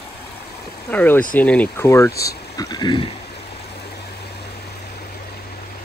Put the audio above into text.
Not really seeing any quartz.